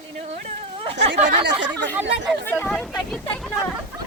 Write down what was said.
ಸರಿ ಬರ್ಲಿಲ್ಲ, ಸರಿ ಬರ್ಲಿಲ್ಲ. ತೆಗಿತಾ ಇಲ್ಲ.